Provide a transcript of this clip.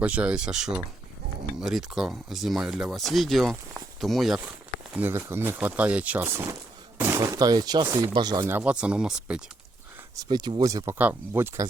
Вибачаюся, що рідко знімаю для вас відео, тому як не вистачає часу. Не вистачає часу і бажання, а Ватсон воно спить. Спить у возі, поки Бодька.